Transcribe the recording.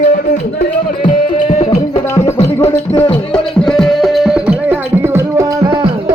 கருங்கடாய பலி கொடுத்து விளையாடி வருவானா.